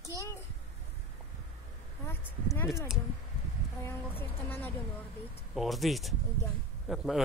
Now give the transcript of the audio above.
King? Hát nem Mit? Nagyon rajongok érte, mert nagyon ordít. Ordít? Igen. Hát már.